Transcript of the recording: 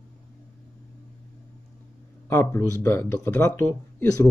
A plus b do kwadratu jest